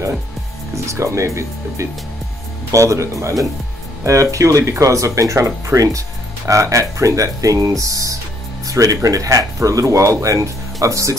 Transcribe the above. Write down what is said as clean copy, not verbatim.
Because it's got me a bit bothered at the moment. Purely because I've been trying to print that thing's 3D printed hat for a little while, and I've